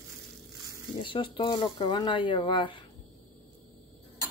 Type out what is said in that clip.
Y eso es todo lo que van a llevar.